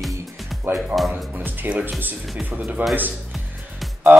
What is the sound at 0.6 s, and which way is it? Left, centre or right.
Speech, right.